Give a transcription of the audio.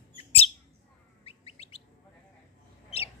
(no speech)